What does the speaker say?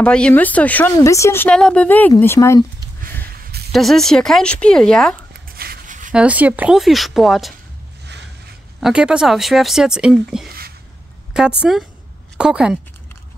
Aber ihr müsst euch schon ein bisschen schneller bewegen. Ich meine, das ist hier kein Spiel, ja? Das ist hier Profisport. Okay, pass auf, ich werf's jetzt in Katzen. Gucken.